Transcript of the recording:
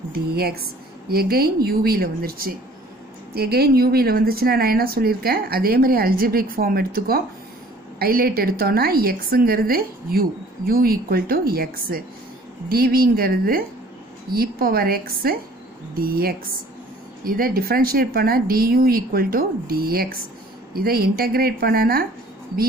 Dx. Again யூவியில் வந்துருச்சு. Again யூவியில் வந்துச்சுன்னா நான் என்ன சொல்லியிருக்கேன்? அதே மாதிரி அல்ஜிப்ரிக் ஃபார்ம் எடுத்துக்கோ. ஹைலைட் எடுத்தோன்னா எக்ஸுங்கிறது u, u equal to x, டிவிங்கிறது e power x dx. இதை டிஃப்ரென்ஷியேட் பண்ணால் due equal to dx. இதை இன்டகிரேட் பண்ணனா.